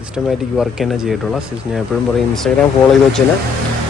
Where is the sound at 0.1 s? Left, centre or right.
Centre.